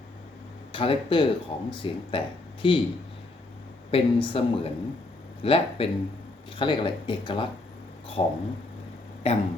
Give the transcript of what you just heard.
Character ของเสียงแตกที่ เป็นเสมือน และเป็นเขาเรียกอะไรเอกลักษณ์ของ แอม